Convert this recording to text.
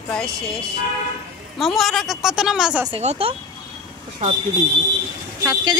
প্রায় শেষ। মামু আর কত না মাছ আছে? কত? 7 কেজি। 7 কেজি।